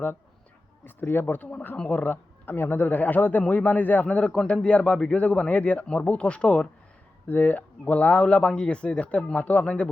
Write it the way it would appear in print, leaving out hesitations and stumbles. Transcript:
মিস্ত্রি বর্তমান কাম কররা। আমি আপনাদের দেখাই। আসলে মুই মানে যে আপনাদের কন্টেন্ট দিয়ার বা ভিডিও যেগু বানাইয়া দিয়ার, মোর বহুত কষ্ট অর যে গলা উলা ভাঙ্গি গেছে, দেখতে মাতো আপনাদের।